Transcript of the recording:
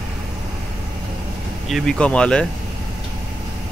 ये भी कमाल है।